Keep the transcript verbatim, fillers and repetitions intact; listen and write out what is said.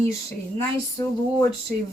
Найсолодший.